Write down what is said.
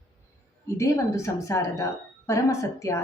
ಇದೇ ಒಂದು ಸಂಸಾರದ ಪರಮಸತ್ಯ.